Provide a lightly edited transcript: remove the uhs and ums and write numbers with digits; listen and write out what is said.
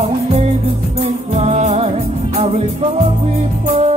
We made this thing fly. I really thought we were.